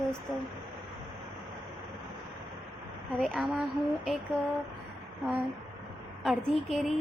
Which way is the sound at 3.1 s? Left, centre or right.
Centre.